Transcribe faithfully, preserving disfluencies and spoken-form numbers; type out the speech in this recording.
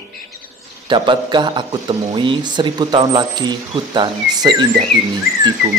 Dapatkah aku temui seribu tahun lagi hutan seindah ini di bumi?